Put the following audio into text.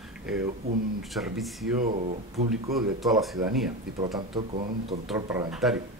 Un servicio público de toda la ciudadanía y por lo tanto con control parlamentario.